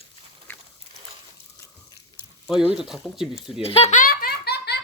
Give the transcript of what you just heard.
아, 여기도 닭꼭지 입술이야. 여기.